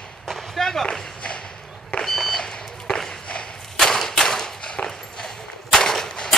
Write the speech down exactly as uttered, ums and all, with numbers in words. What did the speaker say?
Stand by.